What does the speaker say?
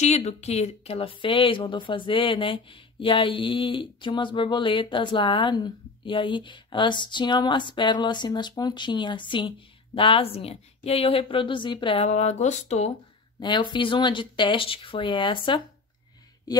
Que ela fez, mandou fazer, né? E aí tinha umas borboletas lá, e aí elas tinham umas pérolas assim nas pontinhas, assim, da asinha. E aí eu reproduzi pra ela, ela gostou, né? Eu fiz uma de teste, que foi essa. E